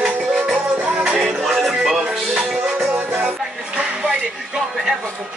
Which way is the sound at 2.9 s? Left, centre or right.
Right.